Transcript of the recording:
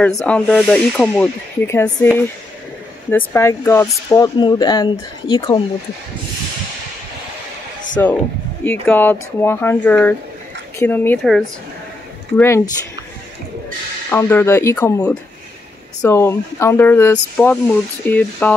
Under the EcoMode, you can see this bike got sport mode and eco mode. So it got 100 kilometers range under the eco mode. So under the sport mode, it about